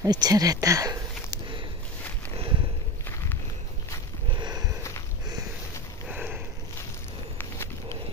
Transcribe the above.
अच्छा रहता।